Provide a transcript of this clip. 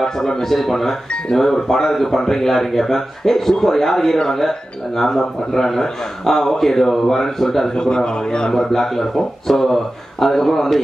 வாட்ஸ்அப்பில் மெசேஜ் பண்ணுவேன், இந்த மாதிரி ஒரு படம் இருக்குது பண்ணுறீங்களா அப்படின்னு கேட்பேன். ஏய் சூப்பர், யார் ஹீரோ? நாங்கள் நான் தான் பண்ணுறாங்க. ஓகே இதோ வரேன்னு சொல்லிட்டு அதுக்கப்புறம் என் நம்பர் பிளாக்ல இருக்கும். ஸோ அதுக்கப்புறம் வந்து.